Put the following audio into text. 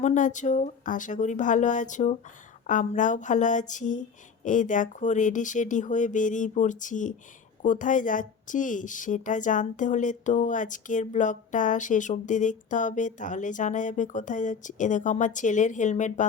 কেমন আছো? আশা করি ভালো আছো। আমরাও ভালো আছি। এই দেখো, রেডি সেডি হয়ে বেরিয়ে পড়ছি। কোথায় যাচ্ছি সেটা জানতে হলে তো আজকের ব্লগটা শেষ অবধি দেখতে হবে, তাহলে জানা যাবে কোথায় যাচ্ছি। এ দেখো, আমার ছেলের হেলমেট।